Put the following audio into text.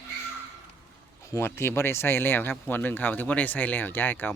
หวดที่บ่ได้ใช้แล้วครับ หวดนึ่งข้าวที่บ่ได้ใช้แล้ว ยายก็เอา